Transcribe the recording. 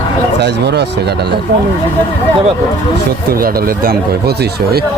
Size বড় আছে কাঁঠালের। 70 কাঁঠালের দাম কয় 2500।